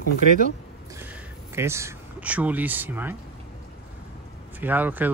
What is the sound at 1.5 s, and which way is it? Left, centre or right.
Speech, centre.